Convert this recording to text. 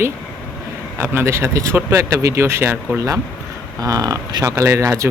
আপনাদের সাথে ছোট্ট একটা ভিডিও শেয়ার করলাম সকালের রাজু।